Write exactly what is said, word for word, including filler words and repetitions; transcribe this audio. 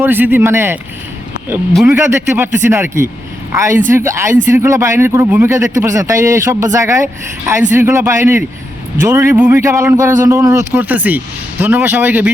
পরিস্থিতি মানে ভূমিকা দেখতে পারতেছি না আর কি। আইন শৃঙ্খলা আইন শৃঙ্খলা বাহিনীর কোনো ভূমিকা দেখতে পারছি না। তাই এইসব জায়গায় আইন শৃঙ্খলা বাহিনীর জরুরি ভূমিকা পালন করার জন্য অনুরোধ করতেছি। ধন্যবাদ সবাইকে।